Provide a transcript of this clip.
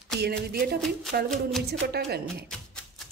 තියෙන විදියට අපි බලමු ලුණු මිරිස කොටා ගන්න හැටි.